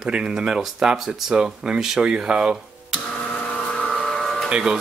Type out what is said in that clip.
Put it in the middle stops it. So let me show you how it goes.